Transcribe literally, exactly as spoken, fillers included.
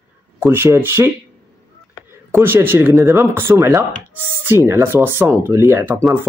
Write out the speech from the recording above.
كلشي هادشي كلشي هادشي اللي قلنا دابا مقسوم على ستين، على ستين، واللي عطاتنا.